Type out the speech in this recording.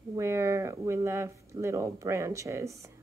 where we left little branches.